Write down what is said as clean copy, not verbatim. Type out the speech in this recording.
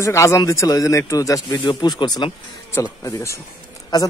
আজান দিচ্ছিল, ওই জন্য একটু just video push করছিলাম। চলো এদিকে আসো। আচ্ছা।